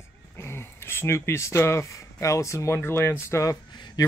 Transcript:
Snoopy stuff, Alice in Wonderland stuff.